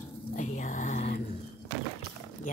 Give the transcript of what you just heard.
Ayan.